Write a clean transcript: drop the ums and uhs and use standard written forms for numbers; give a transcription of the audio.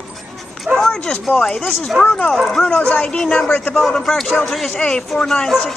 Gorgeous boy. This is Bruno. Bruno's ID number at the Baldwin Park Shelter is A496.